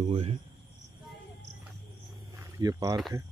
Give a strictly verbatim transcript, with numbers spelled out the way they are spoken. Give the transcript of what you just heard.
हुए हैं। ये पार्क है।